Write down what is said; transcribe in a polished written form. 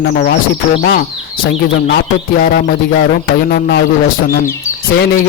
நம்ம வாசிப்போமா? சங்கீதம் 46ஆம் அதிகாரம் 11வது வசனம். சேனைகள்.